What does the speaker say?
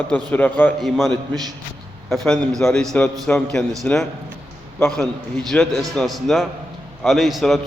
Hatta Süraka iman etmiş. Efendimiz Aleyhisselatü Vesselam kendisine bakın hicret esnasında Aleyhisselatü